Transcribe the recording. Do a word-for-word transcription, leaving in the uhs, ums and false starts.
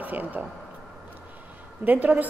ciento. Dentro de